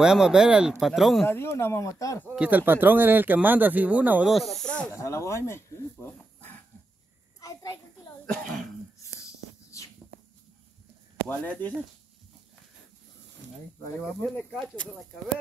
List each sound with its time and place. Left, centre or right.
0.0 s speech: centre
0.7 s speech: centre
1.2 s speech: left
1.8 s speech: left
2.5 s speech: right
4.3 s speech: centre
4.9 s speech: left
7.3 s a sound: left
9.7 s walk: left
11.2 s speech: left
13.9 s speech: left